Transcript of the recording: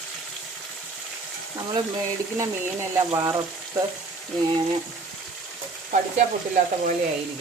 നമ്മൾ മേടിക്കുന്ന മീനെല്ലാം വറുത്ത് ഇങ്ങനെ കടിച്ചാൽ പൊട്ടില്ലാത്ത പോലെ ആയിരിക്കും.